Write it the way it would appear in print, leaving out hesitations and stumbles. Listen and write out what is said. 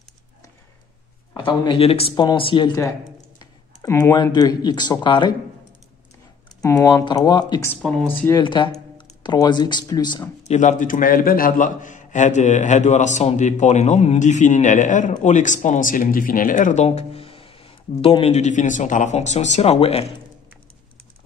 عطاونا هي l'exponentielle تاع moins 2 x au carré moins 3 exponentielle تاع 3 x plus 1. الا رديتو معايا البال، هادو راه sont des polynômes مديفينين على R و l'exponentielle مديفيني على R، donc ال domaine de définition تاع la fonction c راه هو R.